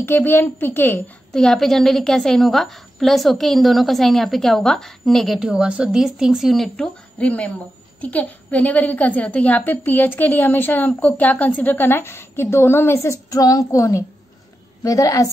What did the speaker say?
pKb and pKa, तो यहाँ पे जनरली क्या साइन होगा, प्लस होके इन दोनों का साइन यहाँ पे क्या होगा, नेगेटिव होगा। So these things you need to remember, ठीक है, when ever we consider. तो यहाँ पे पीएच के लिए हमेशा हमको क्या कंसिडर करना है कि दोनों में से स्ट्रॉन्ग कौन है, वेदर।